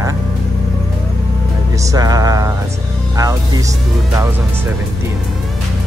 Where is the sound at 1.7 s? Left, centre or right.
Centre.